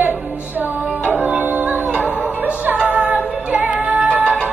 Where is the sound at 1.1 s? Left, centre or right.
Right.